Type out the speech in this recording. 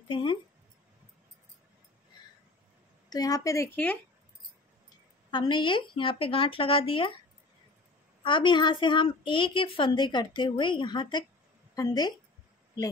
हैं। तो यहाँ पे देखिए हमने ये यहाँ पे गांठ लगा दिया। अब यहाँ से हम एक एक फंदे करते हुए यहाँ तक फंदे लेंगे।